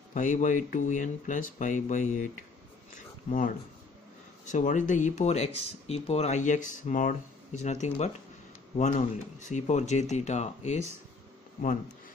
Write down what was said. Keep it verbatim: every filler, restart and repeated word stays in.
Pi by two n plus pi by eight mod. So what is the e power x, e power ix mod is nothing but one only. So e power j theta is one.